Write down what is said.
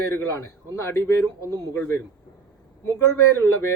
വേരുകളാണ്. ഒന്ന് അടിവേരും ഒന്ന് മുകൾ വേരും. മുകൾ വേരുള്ള